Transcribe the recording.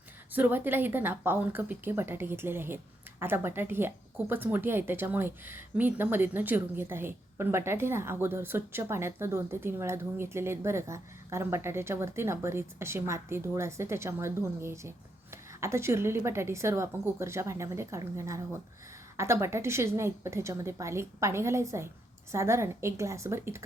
सुरुवातीला इथं ना पाऊण कप इतके बटाटे घेतलेले आहेत. आता बटाटे हे खूपच मोठी आहेत, त्याच्यामुळे मी इथनं मधीतनं चिरून घेत आहे. पण बटाटे ना अगोदर स्वच्छ पाण्यातनं 2 ते 3 वेळा धुवून घेतलेले आहेत बरं का, कारण बटाट्याच्या वरती ना बरीच अशी माती धूळ असते, त्याच्यामुळे धुवून घ्यायचे. आता चिरलेली बटाटे सर्व आपण कुकरच्या भांड्यामध्ये काढून घेणार आहोत. आता बटाटे शिजण्या इतपत ह्याच्यामध्ये पाणी घालायचं आहे. साधारण एक ग्लासभर इतकं.